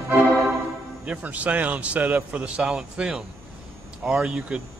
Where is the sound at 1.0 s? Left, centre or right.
Centre.